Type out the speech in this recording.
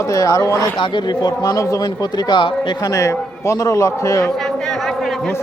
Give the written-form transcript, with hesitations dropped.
আরও অনেক আগের রিপোর্ট, মানব জমিন পত্রিকা এখানে 15 লক্ষে।